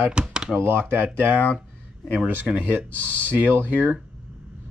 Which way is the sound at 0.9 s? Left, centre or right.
Right.